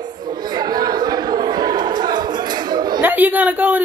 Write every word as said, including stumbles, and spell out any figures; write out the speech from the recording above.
Now you're gonna go.